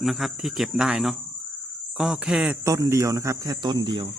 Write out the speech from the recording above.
นะครับที่เก็บได้เนาะ ก็แค่ต้นเดียวนะครับ แค่ต้นเดียว